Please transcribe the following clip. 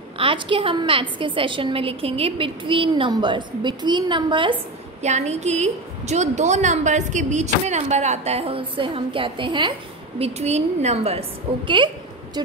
आज के हम मैथ्स के सेशन में लिखेंगे between numbers. Between numbers यानी कि जो दो नंबर्स के बीच में नंबर आता है उसे हम कहते हैं between numbers. Okay, जो